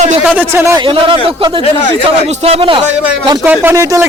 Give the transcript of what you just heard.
ধোকা দিচ্ছে না, এনারা ধোকা দিচ্ছে, আমার বুঝতে হবে না, কারণ কোম্পানি এটা।